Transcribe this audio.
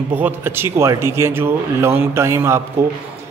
बहुत अच्छी क्वालिटी के हैं जो लॉन्ग टाइम आपको।